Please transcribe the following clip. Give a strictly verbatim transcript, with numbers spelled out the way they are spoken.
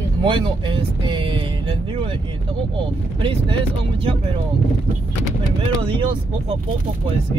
Bueno, este, les digo de que está un poco triste eso, mucha, pero primero Dios, poco a poco, pues.